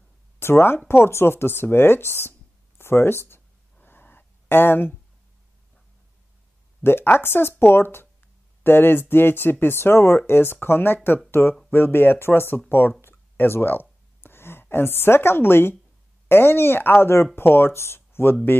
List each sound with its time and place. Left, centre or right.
0.4 s speech: left
3.8 s a sound: left
6.8 s speech: left